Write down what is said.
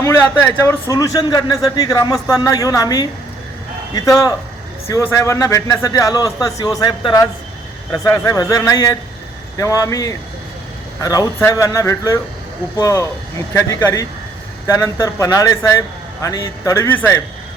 त्यामुळे आता याच्यावर सोल्युशन करण्यासाठी ग्रामस्थांना घेऊन आम्ही इथं CO साहेबांना भेटण्यासाठी आलो असता CO साहेब तर आज रसाळ साहेब हजर नाही आहेत, तेव्हा आम्ही राऊत साहेबांना भेटलो, उपमुख्याधिकारी, त्यानंतर पन्हाळे साहेब आणि तडवी साहेब.